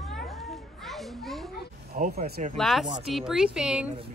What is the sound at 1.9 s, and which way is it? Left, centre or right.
Speech, right.